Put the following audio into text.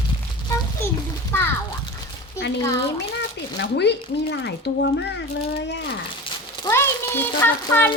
ต้องติดหรือเปล่าอ่ะ อันนี้ไม่น่าติดนะหุยมีหลายตัวมากเลยอะ เฮ้ยมี มีตัว ป๊อปคอร์น